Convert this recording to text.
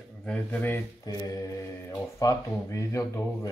Vedrete, ho fatto un video dove